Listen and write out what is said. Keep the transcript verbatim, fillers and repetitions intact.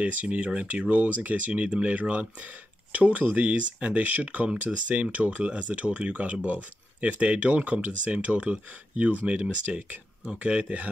Case you need, or empty rows in case you need them later on. Total these, and they should come to the same total as the total you got above. If they don't come to the same total, you've made a mistake. Okay, they have.